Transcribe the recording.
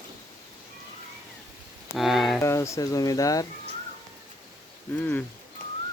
আর হচ্ছে জমিদার। হুম।